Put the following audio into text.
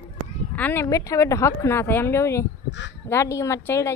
આને બેઠા બેઠા હક ના થાય. એમ જોવું છે, ગાડીઓમાં ચડ્યા.